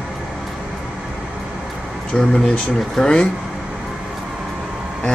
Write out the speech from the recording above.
Germination occurring.